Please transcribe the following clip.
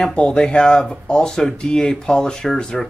They have also DA polishers that are